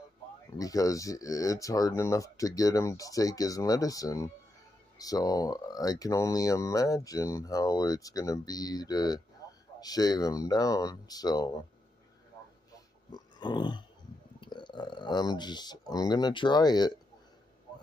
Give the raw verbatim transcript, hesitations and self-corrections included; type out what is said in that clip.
Because it's hard enough to get him to take his medicine. So I can only imagine how it's gonna be to shave him down. So I'm just, I'm gonna try it.